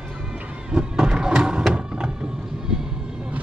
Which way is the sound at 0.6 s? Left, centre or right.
Centre.